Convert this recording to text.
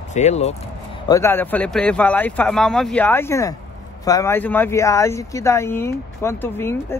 Cê é louco. Ô, Dada, eu falei pra ele, vai lá e faz mais uma viagem, né? Faz mais uma viagem que daí, quando tu vir,